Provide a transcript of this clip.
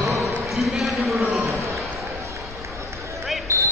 To mat number 11.